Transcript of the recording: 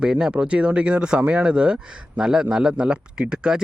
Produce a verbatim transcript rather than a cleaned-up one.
പിന്നെ അപ്രോച്ച് ചെയ്തുകൊണ്ടിരിക്കുന്ന ഒരു സമയമാണിത്. നല്ല നല്ല നല്ല കിടുക്കാച്ചി.